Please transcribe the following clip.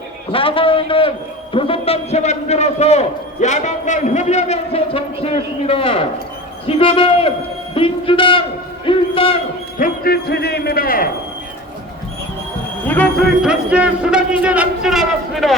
과거에는 교섭단체 만들어서 야당과 협의하면서 정치했습니다. 지금은 민주당 일당 독재 체제입니다. 이것을 견제할 수단이 이제 남지 않았습니다.